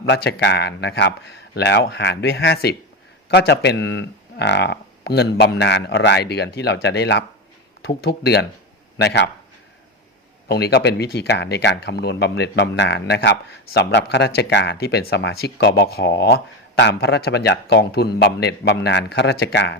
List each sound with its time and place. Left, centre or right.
0.0 s speech: left
10.5 s speech: left